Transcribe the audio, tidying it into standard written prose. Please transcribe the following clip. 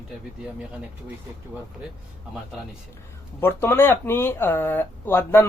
Interview দিয়ে আমি এখানে অ্যাক্টিভ হয়েছি, অ্যাক্টিভ হওয়ার পরে আমার তারা নিছে। বর্তমানে আপনি ওয়াদনান।